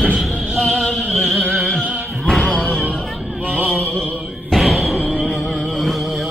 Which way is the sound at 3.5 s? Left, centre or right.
Right.